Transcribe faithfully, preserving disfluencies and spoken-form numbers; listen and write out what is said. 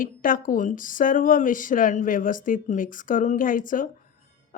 मीठ टाकून सर्व मिश्रण व्यवस्थित मिक्स करून घ्यायचं.